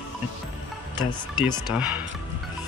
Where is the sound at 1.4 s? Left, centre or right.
Centre.